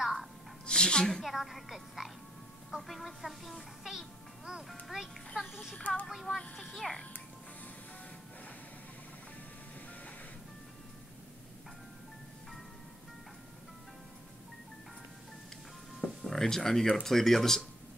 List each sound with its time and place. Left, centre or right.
0.0 s music: centre
0.7 s a woman's voice: left
1.2 s a child's voice: centre
6.5 s speech: centre
16.3 s speech: centre